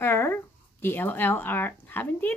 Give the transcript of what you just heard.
The LOL are having dinner.